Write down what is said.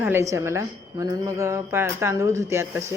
घालायचे आहे मला, म्हणून मग तांदूळ धुते आत्ताशे.